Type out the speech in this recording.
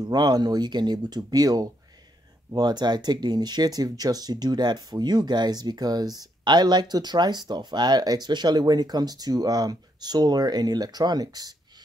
Run or you can able to build. But I take the initiative just to do that for you guys because I like to try stuff, especially when it comes to solar and electronics.